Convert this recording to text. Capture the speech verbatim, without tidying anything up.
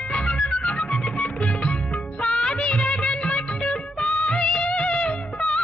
பாதிரதன் மட்டுப்பாயில்.